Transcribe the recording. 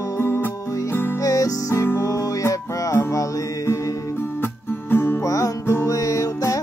Esse boi é pra valer. Quando eu